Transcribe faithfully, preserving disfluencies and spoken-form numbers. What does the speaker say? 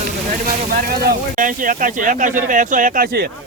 એંશી, એકાશી, એકાશી રૂપિયા, એકસો એકાશી.